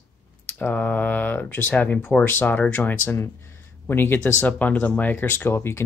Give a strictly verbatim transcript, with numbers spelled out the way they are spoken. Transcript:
uh, just having poor solder joints. And when you get this up under the microscope, you can